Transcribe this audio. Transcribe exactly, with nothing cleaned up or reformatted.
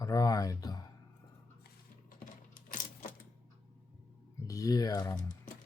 Райдо. Єром.